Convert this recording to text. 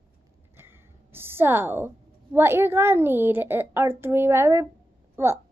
So, what you're gonna need are three rubber, well,